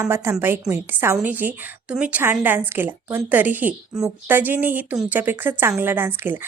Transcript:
थांबा थांबा एक मिनिट. सावनीजी, तुम्ही छान डान्स केला, पण तरीही मुक्ताजीनेही तुमच्यापेक्षा चांगला डान्स केला.